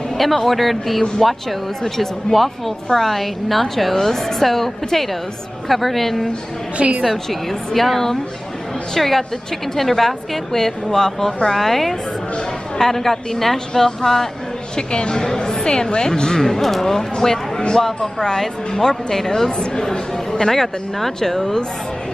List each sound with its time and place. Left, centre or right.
0.2 s a woman's voice: centre
6.8 s a woman's voice: right
7.2 s speech: centre
14.8 s speech: left
18.8 s speech: centre
19.6 s speech: left
20.5 s speech: centre